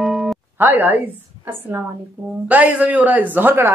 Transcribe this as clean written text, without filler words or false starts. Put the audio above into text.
Hi guys, अस्सलाम वालेकुम। Guys अभी हो रहा है ज़ोहर का।